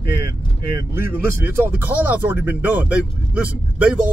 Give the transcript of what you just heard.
And leave it. Listen, it's all the call out's already been done. They've.